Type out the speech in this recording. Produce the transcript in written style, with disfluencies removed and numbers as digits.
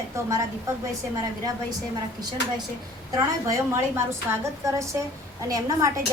તો મારા દીપકભાઈ છે, મારા વીરાભાઈ છે, મારા કિશનભાઈ છે, ત્રણેય ભાઈઓ મળી મારું સ્વાગત કરે છે અને એમના માટે.